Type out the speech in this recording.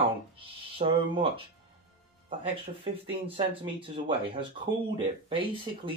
So much. That extra 15 centimeters away has cooled it basically.